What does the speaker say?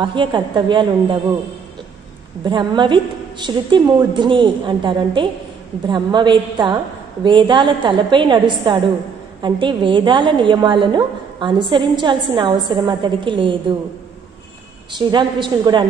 బాహ్య కర్తవ్యాలు ఉండవు. బ్రహ్మవిత్ శృతిమూర్ధ్ని అంటారు. అంటే బ్రహ్మవేత్త వేదాల తలపై నడుస్తాడు. అంటే వేదాల నియమాలను అనుసరించాల్సిన అవసరం అతడికి లేదు. శ్రీరామకృష్ణులు కూడా.